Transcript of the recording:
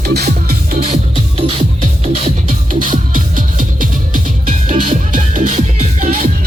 (no speech)